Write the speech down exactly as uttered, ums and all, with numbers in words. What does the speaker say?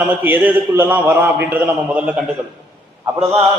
நமக்கு எது எதுக்குள்ளெல்லாம் வரான் அப்படின்றத நம்ம முதல்ல கண்டுக்கணும். அப்படிதான்.